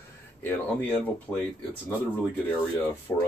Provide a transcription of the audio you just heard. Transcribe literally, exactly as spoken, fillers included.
And on the anvil plate, it's another really good area for